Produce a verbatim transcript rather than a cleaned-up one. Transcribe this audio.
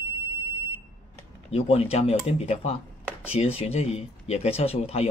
如果你家没有电笔的话，其实选这仪也可以测出它有。